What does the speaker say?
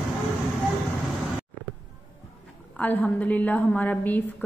अल्हम्दुलिल्लाह हमारा बीफ।